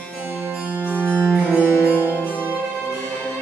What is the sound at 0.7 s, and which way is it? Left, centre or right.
Music, right.